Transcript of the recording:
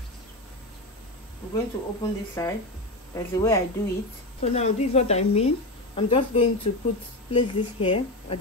I'm going to open this side. That's the way I do it. So now this is what I mean. I'm just going to place this here.